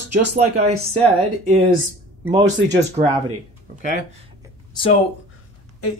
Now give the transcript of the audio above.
Just like I said, is mostly just gravity, okay? So